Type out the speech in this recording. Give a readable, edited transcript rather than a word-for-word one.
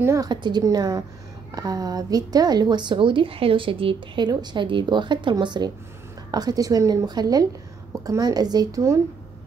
أخذت جبنة فيتا اللي هو السعودي، حلو شديد حلو شديد. وأخذت المصري، أخذت شوية من المخلل وكمان الزيتون.